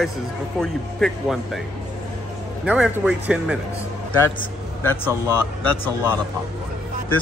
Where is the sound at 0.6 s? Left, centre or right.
Centre.